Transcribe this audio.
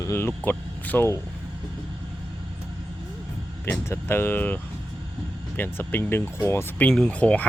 ลูกกดโซ่ เปลี่ยนสเตอร์ เปลี่ยนสปริงดึงโค สปริงดึงโค